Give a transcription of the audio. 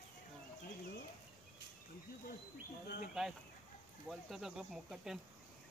काय केलं? आमची परिस्थिती काय बोलतो तर गप मुकाट्यान.